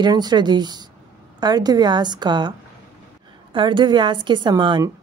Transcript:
किरण सदिश अर्धव्यास के समान।